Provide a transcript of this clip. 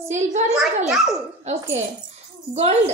Silver in color. Okay. Gold.